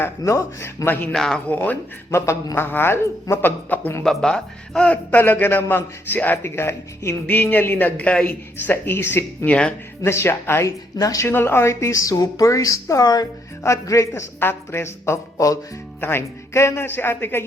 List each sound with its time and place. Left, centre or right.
0.2 s speech: left
0.9 s a man's voice: left
1.1 s speech: centre
1.5 s a man's voice: left
2.0 s speech: left
2.6 s speech: left
4.0 s a man's voice: centre; by 6.4 s left
6.4 s speech: left
7.5 s a man's voice: left
9.5 s speech: centre
10.0 s speech: left
10.7 s a woman's voice: left
11.3 s speech: left
14.3 s speech: left